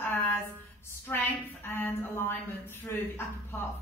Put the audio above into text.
As strength and alignment through the upper part.